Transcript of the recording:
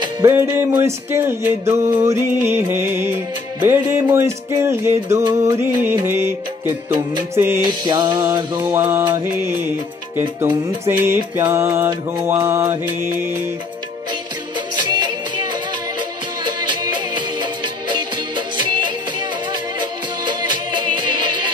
बड़ी मुश्किल ये दूरी है, बड़ी मुश्किल ये दूरी है, कि तुमसे प्यार हुआ है, कि तुमसे प्यार हुआ है। कि तुमसे प्यार हुआ है, कि तुमसे प्यार हुआ है।